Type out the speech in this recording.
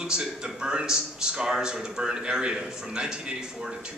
Looks at the burn scars or the burned area from 1984 to